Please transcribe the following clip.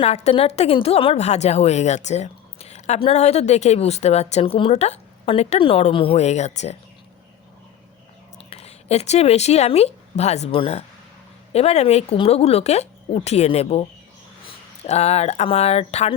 নাড়তে নাড়তে কিন্তু আমার ভাজা হয়ে গেছে। আপনারা হয়তো দেখেই বুঝতে পারছেন কুমড়োটা অনেকটা নরম হয়ে গেছে। এর চেয়ে বেশি আমি ভাজবো না। এবার আমি এই কুমড়োগুলোকে উঠিয়ে নেব। আর আমার ঠান্ডা।